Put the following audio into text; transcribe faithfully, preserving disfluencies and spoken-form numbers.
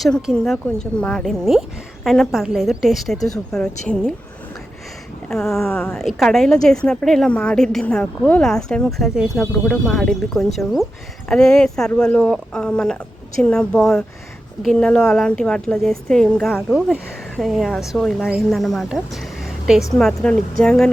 కొంచెం కింద కొంచెం మాడింది, అయినా పర్లేదు, టేస్ట్ అయితే సూపర్ వచ్చింది. ఈ కడాయిలో చేసినప్పుడే ఇలా మాడిద్ది నాకు. లాస్ట్ టైం ఒకసారి చేసినప్పుడు కూడా మాడింది కొంచెము. అదే సర్వలో మన చిన్న బా గిన్నెలో అలాంటి వాటిలో చేస్తే ఏం కాదు. సో ఇలా అయిందనమాట. టేస్ట్ మాత్రం నిజంగా.